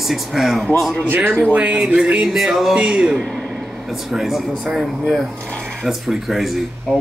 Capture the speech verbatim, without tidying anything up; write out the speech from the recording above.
Six pounds. Jeremy Wayne is in that field. That's crazy. About the same, yeah. That's pretty crazy.